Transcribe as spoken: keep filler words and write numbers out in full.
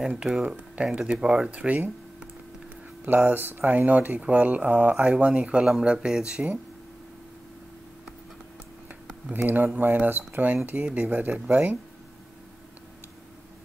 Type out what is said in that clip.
Into ten to the power three plus I naught equal I one equal আমরা পেয়েছি V naught minus twenty divided by.